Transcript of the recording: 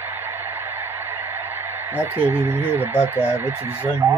I can't even hear the Buckeye, which is unusual.